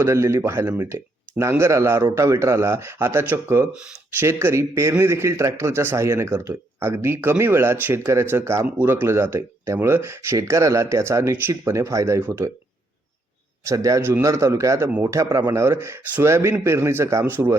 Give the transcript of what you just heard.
बदललेली पाहायला मिळते. नांगर आला, रोटावेटर आला, आता चक्क शेतकरी पेरणी देखील ट्रॅक्टरच्या साहाय्याने करतोय. अगदी कमी वेळात शेतकऱ्याचं काम उरकलं जातंय. त्यामुळं शेतकऱ्याला त्याचा निश्चितपणे फायदाही होतोय. सध्या जुन्नर तालुक्यात मोठ्या प्रमाणावर सोयाबीन पेरणीचं काम सुरू.